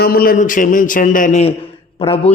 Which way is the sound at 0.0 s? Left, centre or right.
Left.